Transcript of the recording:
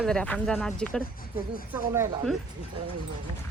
जरी आपण जाणार आजीकडं.